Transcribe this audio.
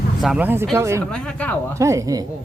359เอง 359เหรอ ใช่นี่